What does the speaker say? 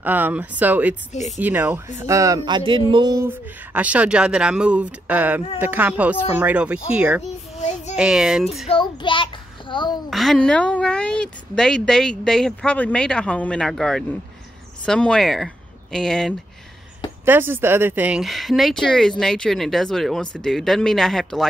So it's, you know, I did move. I showed y'all that I moved the compost from right over here. And go back home. I know, right? They have probably made a home in our garden somewhere. And that's just the other thing. Nature is nature and it does what it wants to do. Doesn't mean I have to like